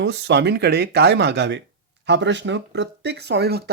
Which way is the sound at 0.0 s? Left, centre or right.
Right.